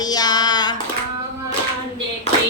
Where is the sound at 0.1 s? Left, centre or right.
Centre.